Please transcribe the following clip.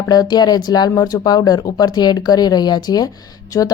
આપણે અત્યારે જ લાલ મરચું પાવડર ઉપરથી એડ કરી રહ્યા છીએ. જો.